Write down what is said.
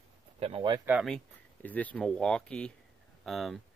That my wife got me is this Milwaukee.